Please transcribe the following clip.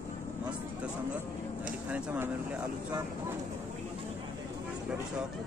मस्तसँग। अहिले खानेछौँ हामीहरूले आलु चप, आलु चप।